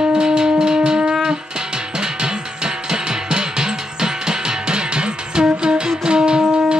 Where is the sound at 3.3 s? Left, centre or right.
Right.